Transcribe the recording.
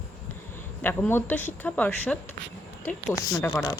দেখো, মধ্যশিক্ষা পর্ষদের প্রশ্নটা করা।